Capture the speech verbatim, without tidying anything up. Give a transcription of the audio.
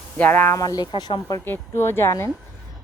যারা আমার লেখা সম্পর্কে একটুও জানেন।